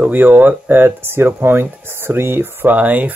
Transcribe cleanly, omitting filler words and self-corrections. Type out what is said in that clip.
So we are at 0.35.